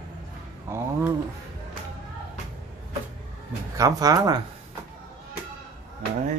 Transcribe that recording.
Đó. Mình khám phá là. Đấy.